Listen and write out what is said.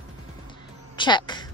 Check.